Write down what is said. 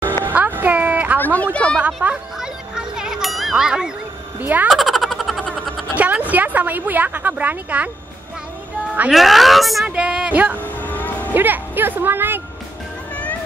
Oke, Alma mau coba apa? Oh, dia challenge ya sama ibu ya, kakak berani kan? Berani dong. Ayo, yes. Mana deh? Yuk, yuk deh, yuk semua naik.